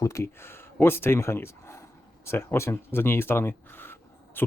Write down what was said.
Липкий. Ось цей механізм. Все, ось він з однієї сторони.